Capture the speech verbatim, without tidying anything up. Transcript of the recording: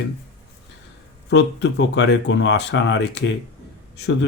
প্রত্যুপকারের কোনো আশা না রেখে শুধু।